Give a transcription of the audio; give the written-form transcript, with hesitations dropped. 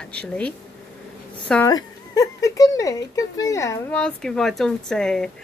Actually. So, couldn't it? It could be. I'm asking my daughter here.